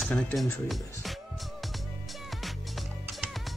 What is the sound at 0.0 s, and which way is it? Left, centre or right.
Speech, centre.